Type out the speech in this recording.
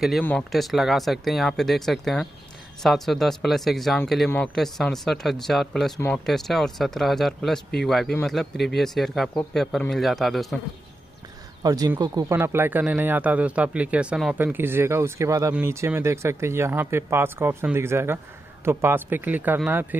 के लिए mock test लगा सकते हैं। यहाँ पे देख सकते हैं 710 प्लस एग्जाम के लिए mock test, 67,000 plus mock test है और 17,000 प्लस PYP मतलब प्रीवियस ईयर का आपको पेपर मिल जाता है दोस्तों। और जिनको कूपन अप्लाई करने नहीं आता दोस्तों, एप्लीकेशन ओपन कीजिएगा। उसके बाद आप नीचे में देख सकते हैं यहाँ पे पास का ऑप्शन दिख जाएगा, तो पास पे क्लिक करना है। फिर।